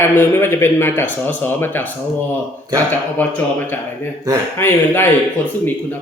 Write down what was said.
การเมืองไม่ว่าจะเป็นมาจากสสมาจากสวมาจากอบจมาจากอะไรเนี่ยให้มันได้คนซึ่งมีคุณ